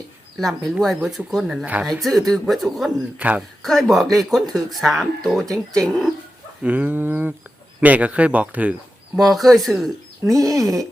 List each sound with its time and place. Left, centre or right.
0.3 s speech: centre
1.6 s a woman's voice: centre
1.9 s speech: centre
3.2 s a woman's voice: centre
3.6 s speech: centre
6.6 s speech: centre
9.1 s speech: centre
10.2 s speech: right
10.6 s speech: centre